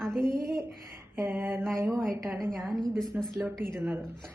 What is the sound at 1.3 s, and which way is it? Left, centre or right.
Speech, right.